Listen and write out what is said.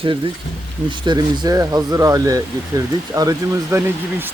Getirdik. Müşterimize hazır hale getirdik. Aracımızda ne gibi